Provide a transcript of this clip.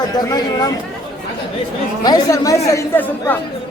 Mahesh sir, Mahesh sir, ಹಿಂದೆ ಸ್ವಲ್ಪ.